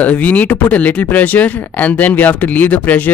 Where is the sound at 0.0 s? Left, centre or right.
Left.